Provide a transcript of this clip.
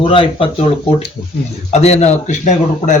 127 ಕೋಟಿ. ಅದೇನು ಕೃಷ್ಣೇಗೌಡರು ಕೂಡ.